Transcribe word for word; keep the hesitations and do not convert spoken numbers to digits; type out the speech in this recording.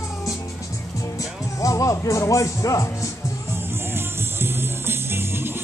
Well, I love giving away stuff.